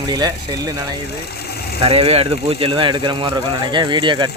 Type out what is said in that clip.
முடியல, செல்லு நனையுது. நிறையவே அடுத்து பூச்செல்லு தான் எடுக்கிற மாதிரி இருக்கும்னு நினைக்கிறேன். Video cut.